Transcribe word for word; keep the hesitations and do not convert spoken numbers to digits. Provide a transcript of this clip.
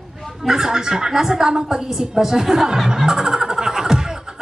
Nasaan siya? Nasa tamang pag-iisip ba siya?